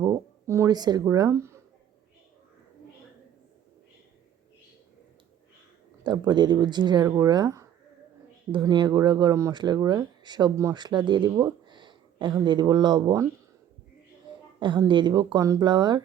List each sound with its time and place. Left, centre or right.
0.0 s a sound: centre
6.0 s speech: centre
14.6 s speech: centre